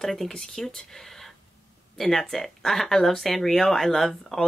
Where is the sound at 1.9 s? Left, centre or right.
Centre.